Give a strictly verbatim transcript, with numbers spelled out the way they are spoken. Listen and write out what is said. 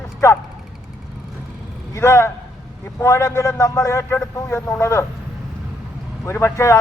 System ഇത് ഇപ്പോഴെങ്കിലും നമ്മൾ ഏറ്റെടുത്തു എന്നുള്ളത് ഒരുപക്ഷെ.